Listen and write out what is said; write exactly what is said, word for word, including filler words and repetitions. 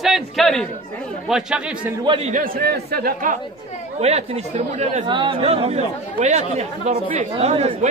سنت كريم وشغيف سن الوالدين سنة الصدقة وياتني يشترمون لازم وياتني يحفظ ربي.